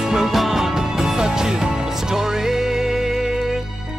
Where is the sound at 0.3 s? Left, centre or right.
Centre.